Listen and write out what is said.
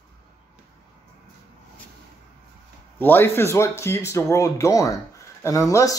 Life is what keeps the world going. And unless